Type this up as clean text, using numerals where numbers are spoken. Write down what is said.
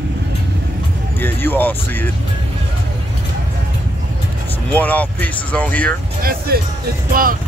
Yeah, you all see it. Some one-off pieces on here. That's it. It's fine.